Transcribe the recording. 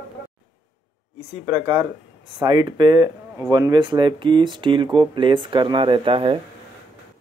इसी प्रकार साइड पे one way slab की स्टील को प्लेस करना रहता है।